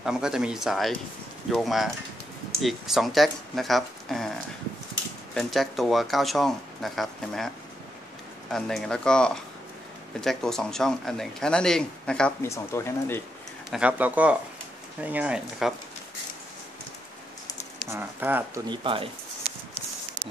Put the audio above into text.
แล้วมันก็จะมีสายโยงมา อีก 2 แจ็คนะครับ เป็นแจ็คตัว 9 ช่องนะครับเห็นไหมฮะ อันหนึ่งแล้วก็ เป็นแจ็คตัว 2 ช่องอันหนึ่งแค่นั้นเองนะครับมี 2 ตัวแค่นั้นเองนะครับเราก็ ง่ายๆนะครับ พาดตัวนี้ไป